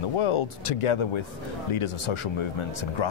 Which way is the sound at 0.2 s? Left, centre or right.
Left.